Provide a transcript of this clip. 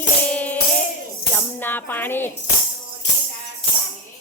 રે. જમના પાણી.